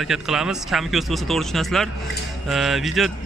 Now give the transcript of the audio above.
Harakat qilamiz. Kami ko'st bo'lsa, to'g'ri tushunasizlar. Video.